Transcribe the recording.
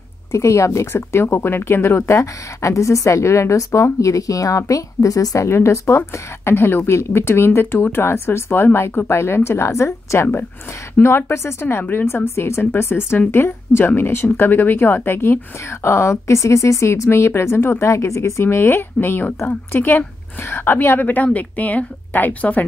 ठीक है, ये आप देख सकते हो कोकोनट के अंदर होता है। And this is cellular endosperm, ये देखिए यहाँ पे this is cellular endosperm and helobial between the two transverse wall micropylar and chalazal chamber. Not persistent embryo in some seeds and persistent till germination. कभी कभी क्या होता है कि किसी किसी सीड्स में ये प्रेजेंट होता है, किसी किसी में ये नहीं होता, ठीक है। अब यहाँ पे बेटा हम देखते हैं टाइप्स ऑफ।